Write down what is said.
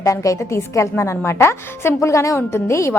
అయితే తీసుకెళ్తున్నాను అనమాట. సింపుల్గానే ఉంటుంది.